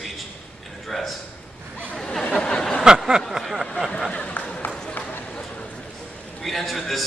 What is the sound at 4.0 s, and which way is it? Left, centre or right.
Speech, centre.